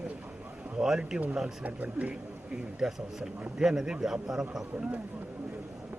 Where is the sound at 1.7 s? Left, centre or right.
Right.